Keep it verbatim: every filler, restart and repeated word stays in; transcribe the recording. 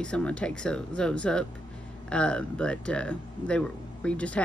Someone takes those, those up. Uh, but uh, they were we just had.